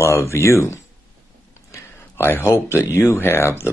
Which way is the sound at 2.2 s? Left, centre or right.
Left.